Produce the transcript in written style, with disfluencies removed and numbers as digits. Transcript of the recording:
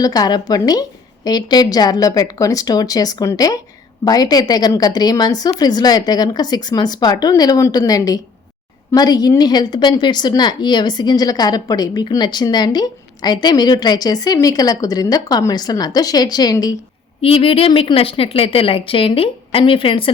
కారపొడిని 8 జార్లో పెట్టుకొని స్టోర్ చేసుకుంటే బయట అయితే కనుక 3 మంత్స్, ఫ్రిడ్జ్లో అయితే కనుక 6 మంత్స్ పాటు నిలువ ఉంటుందండి. మరి ఇన్ని హెల్త్ బెనిఫిట్స్ ఉన్న ఈ అవిసె గింజల కారపొడి మీకు నచ్చిందా అండి? అయితే మీరు ట్రై చేసి మీకు ఎలా కుదిరిందో కామెంట్స్లో నాతో షేర్ చేయండి. ఈ వీడియో మీకు నచ్చినట్లయితే లైక్ చేయండి and me friends.